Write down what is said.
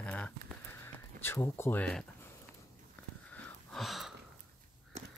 超怖え。はあ。